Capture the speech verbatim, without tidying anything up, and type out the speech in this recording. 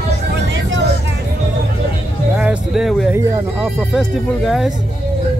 Guys, today we are here on Afro Festival, guys.